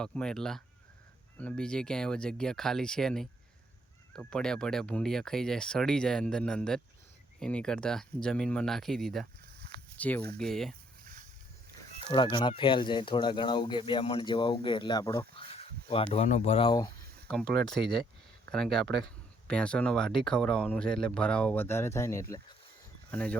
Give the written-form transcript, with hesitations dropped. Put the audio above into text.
ચોકમાં એટલા, અને બીજે ક્યાંય એવો જગ્યા ખાલી છે નહીં, તો પડ્યા પડ્યા ભૂંડિયા ખાઈ જાય, સડી જાય અંદર ને અંદર. એની કરતાં જમીનમાં નાખી દીધા, જે ઉગે એ. થોડા ઘણા ફેલ જાય, થોડા ઘણા ઉગે, 2 મણ જેવા ઉગે એટલે આપણો વાઢવાનો ભરાવો કમ્પ્લીટ થઈ જાય. કારણ કે આપણે ભેંસોને વાઢી ખવડાવવાનું છે એટલે ભરાવો વધારે થાય ને એટલે. અને જો.